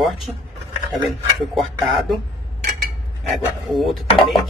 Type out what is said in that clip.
Corte, tá vendo? Foi cortado. Agora o outro também.